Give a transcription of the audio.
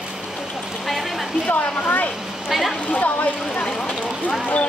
ใครให้มา พี่จอยเอามาให้ ใครนะ พี่จอย